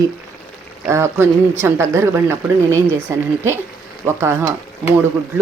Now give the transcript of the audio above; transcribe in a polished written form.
కొంచెం దగ్గరకు పడినప్పుడు నేనేం చేశానంటే ఒక 3 గుడ్లు.